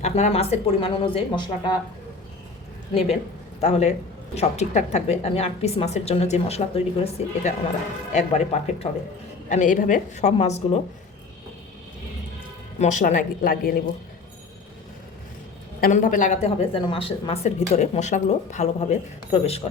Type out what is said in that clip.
আপনারা মাছের পরিমাণ অনুযায়ী মশলাটা নেবেন, তাহলে সব ঠিকঠাক থাকবে। আমি 8 পিস মাছের জন্য যে মশলা তৈরি করেছি এটা আমার একবারে পারফেক্ট হবে। আমি এইভাবে সব মাছগুলো মশলা লাগিয়ে নেব। এমনভাবে লাগাতে হবে যেন মাছের ভিতরে মশলাগুলো ভালোভাবে প্রবেশ করে।